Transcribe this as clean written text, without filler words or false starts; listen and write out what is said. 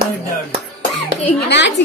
ನಾಚಿ.